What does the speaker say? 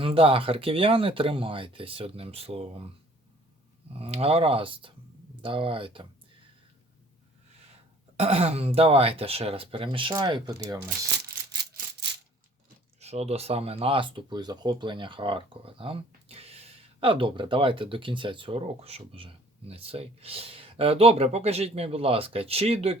Да, харків'яни, тримайтесь, одним словом. Гаразд, давайте. Давайте ще раз перемішаю і подивимось. Щодо саме наступу і захоплення Харкова. Да? А добре, давайте до кінця цього року, щоб уже не цей. Добре, покажіть мені, будь ласка, чи до